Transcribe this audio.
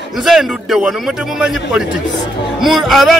Nze ndudde wano, mwe temumanyi politics.